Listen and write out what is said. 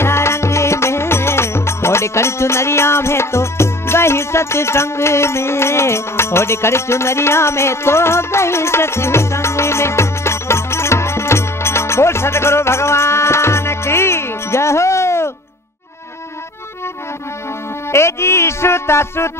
रंग में, ओढ़ कर चुनरिया में तो गई सत्संग में, ओढ़ कर चुनरिया में तो गई सत्संग में। बोल सतगुरु भगवान की जय हो। ए जी सुता सुता।